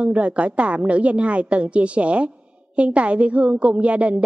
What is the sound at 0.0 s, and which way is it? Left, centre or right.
A woman's voice, right.